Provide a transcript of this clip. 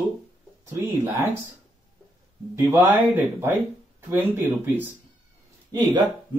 3 lakhs divided by 20 rupees. ಈಗ.